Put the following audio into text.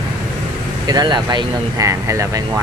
Cái đó là vay ngân hàng hay là vay ngoài?